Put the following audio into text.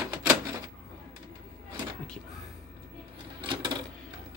Aqui.